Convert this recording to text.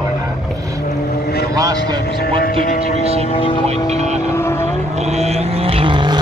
The last lap was a 1:33.70 Dwayne Carter. And